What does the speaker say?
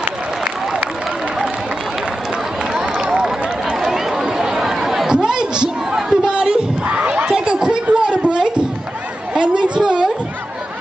Great job, everybody. Take a quick water break and return.